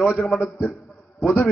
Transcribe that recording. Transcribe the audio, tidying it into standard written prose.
നിയോജക മണ്ഡലത്തിൽ പൊതു.